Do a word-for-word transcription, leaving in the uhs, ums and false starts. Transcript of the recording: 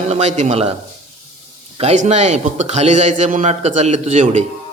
चांगलं माहिती आहे मला. काहीच नाही, फक्त खाली जायचंय म्हणून नाटकं चालले तुझे एवढे.